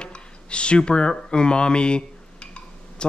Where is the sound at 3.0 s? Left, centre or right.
Left.